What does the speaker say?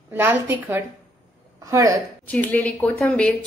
लाल तिखट, हळद, चिरलेली कोथिंबीर.